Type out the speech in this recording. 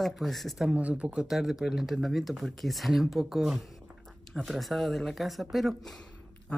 Pues estamos un poco tarde por el entrenamiento porque salí un poco atrasado de la casa, pero.